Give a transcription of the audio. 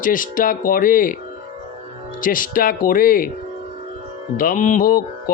চেষ্টা করে দম্ভ।